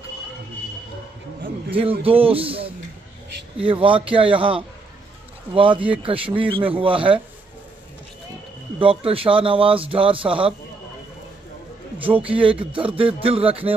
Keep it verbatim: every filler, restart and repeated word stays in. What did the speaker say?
दिल दोस्त ये वाकया यहाँ वादी कश्मीर में हुआ है। डॉक्टर शाह नवाज डार साहब, जो कि एक दर्द दिल रखने।